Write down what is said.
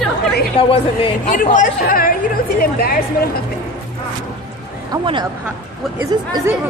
That wasn't me. It was her. You don't see the embarrassment of her face. I want to. What is this? Is it?